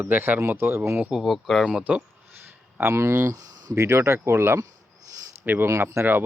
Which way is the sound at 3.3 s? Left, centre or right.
Right.